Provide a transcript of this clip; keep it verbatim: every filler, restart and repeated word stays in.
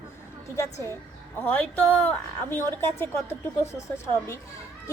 ঠিক আছে? হয়তো আমি ওর কাছে কতটুকু সুস্থ স্বাভাবিক।